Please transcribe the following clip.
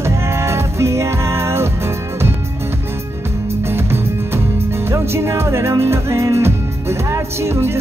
Left me out. Don't you know that I'm nothing without you? I'm just